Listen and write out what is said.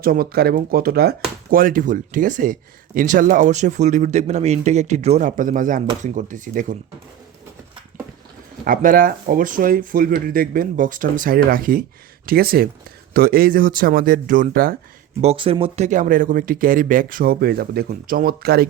চমৎকার এবং কতটা কোয়ালিটিফুল, ঠিক আছে? ইনশাল্লাহ অবশ্যই ফুল রিভিউ দেখবেন। আমি ইনটেক একটি ড্রোন আপনাদের মাঝে আনবক্সিং করতেছি, দেখুন। আপনারা অবশ্যই ফুল ভিডিওটি দেখবেন। বক্সটা আমি সাইডে রাখি, ঠিক আছে? তো এই যে হচ্ছে আমাদের ড্রোনটা, বক্সের মধ্যে থেকে আমরা এরকম একটি ক্যারি ব্যাগ সহ পেয়ে যাবো। দেখুন চমৎকার।